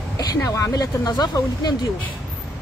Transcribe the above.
إحنا وعامله النظافة والاثنين ضيوف.